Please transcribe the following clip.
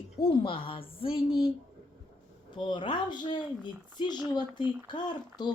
У магазині. Пора вже відсіжувати картоплю.